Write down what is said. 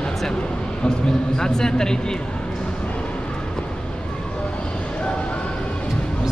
На центр. На центр иди.